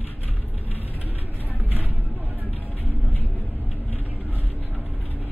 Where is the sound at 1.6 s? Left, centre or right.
Right.